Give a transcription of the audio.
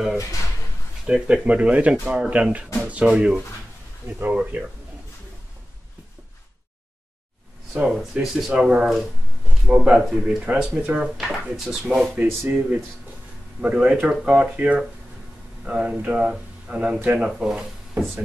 DekTec modulator card, and I'll show you it over here. So this is our mobile TV transmitter. It's a small PC with modulator card here and an antenna for